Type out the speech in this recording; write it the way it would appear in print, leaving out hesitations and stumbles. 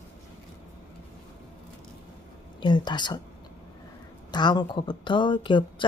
15. 다음 코부터 기역자.